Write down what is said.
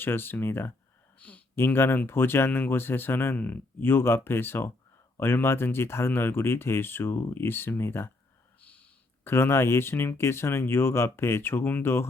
것이었습니다. 인간은 보지 않는 곳에서는 유혹 앞에서 얼마든지 다른 얼굴이 될 수 있습니다. 그러나 예수님께서는 유혹 앞에 조금도